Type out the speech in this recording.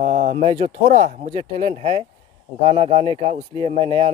मैं जो थोड़ा मुझे टैलेंट है गाना गाने का, उसलिए मैं नया।